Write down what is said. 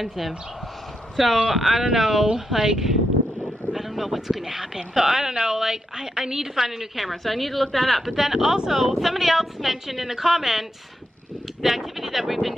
Expensive. So I don't know, like, I don't know what's gonna happen. So I don't know, like, I need to find a new camera, so I need to look that up. But then also, somebody else mentioned in the comments the activity that we've been